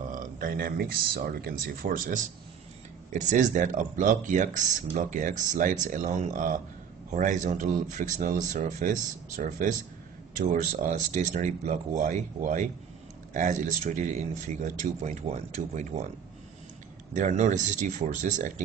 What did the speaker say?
Dynamics, or we can say forces. It says that a block X slides along a horizontal frictional surface towards a stationary block Y as illustrated in figure 2.1. There are no resistive forces acting.